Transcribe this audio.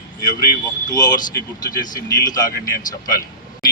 Every 2 అవర్స్కి గుర్తు చేసి నీళ్లు తాగండి అని చెప్పాలి.